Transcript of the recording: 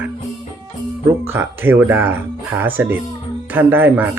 รุกขเทวดาผาเสด็จท่านได้มา